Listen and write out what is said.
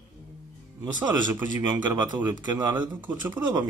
No sorry, że podziwiam garbatą rybkę, no ale no kurczę, podoba mi.